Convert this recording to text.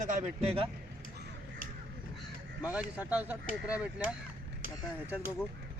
काय भेटतंय का? मगाशी सटासट कोकऱ्या भेटल्या, आता ह्याच्यात बघू.